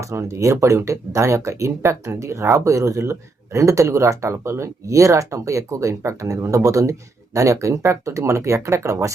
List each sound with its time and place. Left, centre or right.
0.0 s speech: right